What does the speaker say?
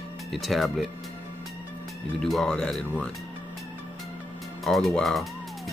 your tablet. You can do all that in one. All the while, you